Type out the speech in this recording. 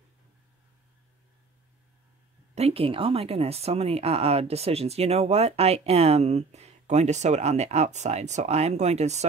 Thinking, oh my goodness, so many decisions. You know what? I am going to sew it on the outside. So I'm going to sew